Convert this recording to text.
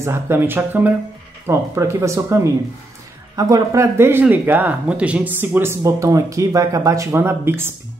Rapidamente a câmera. Pronto, por aqui vai ser o caminho. Agora, para desligar, muita gente segura esse botão aqui e vai acabar ativando a Bixby.